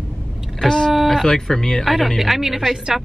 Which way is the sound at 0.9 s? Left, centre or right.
Centre.